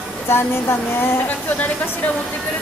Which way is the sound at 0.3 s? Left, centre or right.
Left.